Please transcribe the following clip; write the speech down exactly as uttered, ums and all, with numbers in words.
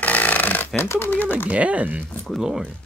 And Phantom Leon again. Good lord.